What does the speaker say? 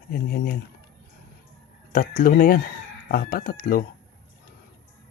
Yan, yan, yan. Tatlo na yan. Apat, tatlo.